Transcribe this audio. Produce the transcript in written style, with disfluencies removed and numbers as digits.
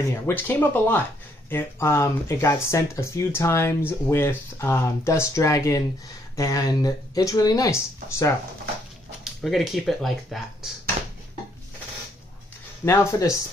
Which came up a lot. It got sent a few times with Dust Dragon, and it's really nice. So we're gonna keep it like that. Now for the